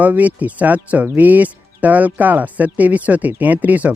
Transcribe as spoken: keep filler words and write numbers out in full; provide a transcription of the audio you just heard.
ચોવીસથી સાતસો વીસ, તલ કાળા સત્યાવીસોથી તેત્રીસો.